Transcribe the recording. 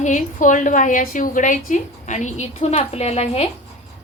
ही fold बाही अशी उघडायची आणि इथून आपल्याला हे.